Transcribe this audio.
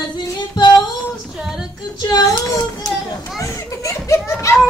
And foes try to control them.